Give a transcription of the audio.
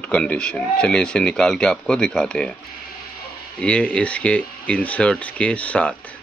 Condition. चलिए इसे निकाल के आपको दिखाते हैं। ये इसके इंसर्ट्स के साथ।